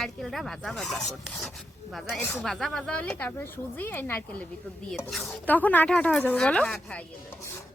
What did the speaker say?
নারকেলটা ভাজা ভাজা করছি, ভাজা একটু ভাজা ভাজা হলে তারপরে সুজি এই নারকেলের ভিতর দিয়ে দেবো, তখন আঠা আঠা হয়ে যাবে বলো। আঠা আঠা হয়ে যাবে।